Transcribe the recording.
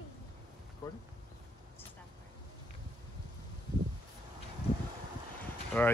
Recording? Just that part. All right.